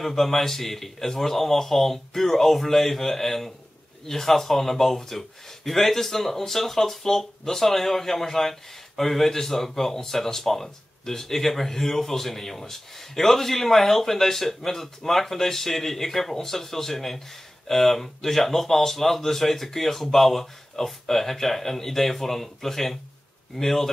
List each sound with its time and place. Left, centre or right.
0.0 s speech: centre